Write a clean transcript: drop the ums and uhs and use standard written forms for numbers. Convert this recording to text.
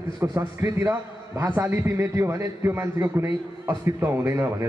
त्यसको संस्कृति र भाषा लिपि मेटियो भने त्यो मान्छेको कुनै अस्तित्व हुँदैन भनेर।